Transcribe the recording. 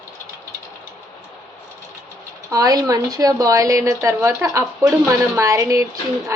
Oil మంచిగా boil అయిన తర్వాత అప్పుడు మనం మ్యారినేటింగ్.